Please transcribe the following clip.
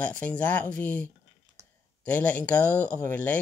Work things out with you. They're letting go of a relationship.